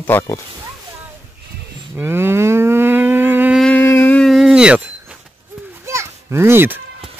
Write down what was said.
Так вот. Нет. Нет.